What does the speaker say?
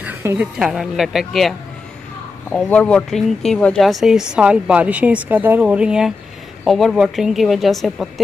बेचारा लटक गया। ओवर वाटरिंग की वजह से इस साल बारिशें इस कदर हो रही हैं, ओवर वाटरिंग की वजह से पत्ते।